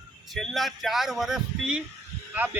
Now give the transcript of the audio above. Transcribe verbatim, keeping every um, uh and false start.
છેલ્લા ચાર વર્ષથી આ.